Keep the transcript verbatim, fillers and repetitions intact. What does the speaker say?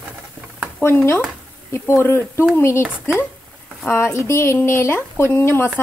கொஞ்சம் இப்போ ஒரு டூ மினிட்ஸ்க்கு இதே எண்ணெயில் கொஞ்சம் மசாலா.